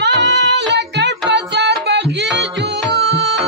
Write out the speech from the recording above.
لکړ په سر بخیجو.